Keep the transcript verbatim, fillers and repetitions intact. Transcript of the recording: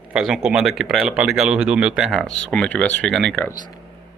Fazer um comando aqui para ela para ligar a luz do meu terraço, como eu estivesse chegando em casa.